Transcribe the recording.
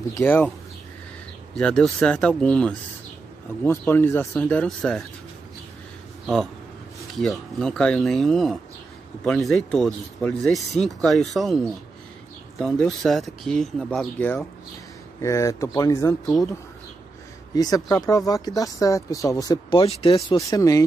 Miguel, já deu certo algumas. Algumas polinizações deram certo. Ó, aqui ó, não caiu nenhum, ó. Eu polinizei todos, polinizei 5, caiu só um, ó. Então deu certo aqui na Barbie Girl. Tô polinizando tudo. Isso é para provar que dá certo, pessoal. Você pode ter a sua semente.